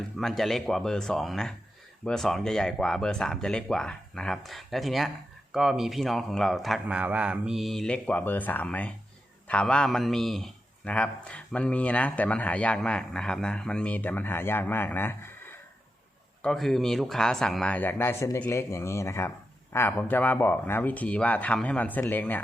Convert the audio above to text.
มันจะเล็กกว่าเบอร์2นะ เบอร์ 2 จะใหญ่กว่าเบอร์ 3 จะเล็กกว่านะครับ แล้วทีเนี้ยก็มีพี่น้องของเราทักมาว่ามีเล็กกว่าเบอร์3ไหม ถามว่ามันมีนะครับ มันมีนะ แต่มันหายากมากนะครับนะ มันมีแต่มันหายากมากนะ ก็คือมีลูกค้าสั่งมาอยากได้เส้นเล็ก ๆ อย่างนี้นะครับ ผมจะมาบอกนะวิธีว่าทำให้มันเส้นเล็กเนี่ย